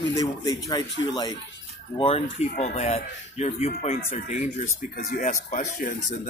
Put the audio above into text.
They try to like warn people that your viewpoints are dangerous because you ask questions, and